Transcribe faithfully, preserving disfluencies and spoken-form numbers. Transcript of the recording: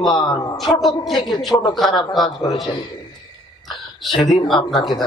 ছোট থেকে ছোট খারাপ কাজ করেছেন, সেদিন আপনাকে।